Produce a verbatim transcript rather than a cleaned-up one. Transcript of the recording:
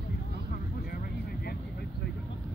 Yeah, right side, yeah. Right side.